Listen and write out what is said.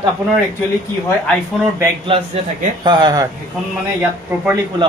আপোনাৰ একচুৱেলি কি হয়, আইফোনৰ বেক গ্লাছ যে থাকে, হয় হয় হয় সেইখন মানে ইয়াত প্ৰপাৰলি খোলা।